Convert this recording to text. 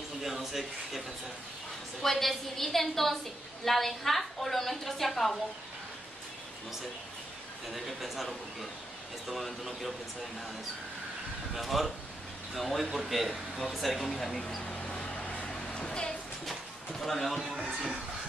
Confundido, no sé qué pensar. No sé. Pues decidite entonces, ¿la dejás o lo nuestro se acabó? No sé, tendré que pensarlo porque en este momento no quiero pensar en nada de eso. Mejor me voy porque tengo que salir con mis amigos. Ok. Hola, mi amor, ¿cómo te sientes?